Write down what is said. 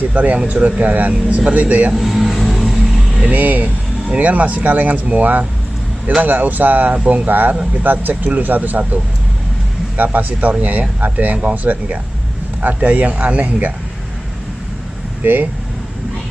Kapasitor yang mencurigakan seperti itu ya. Ini kan masih kalengan semua. Kita nggak usah bongkar, kita cek dulu satu-satu kapasitornya ya. Ada yang konslet enggak? Ada yang aneh enggak? Oke.